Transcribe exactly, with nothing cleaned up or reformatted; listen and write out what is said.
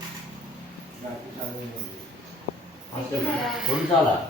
రెండు చాలా.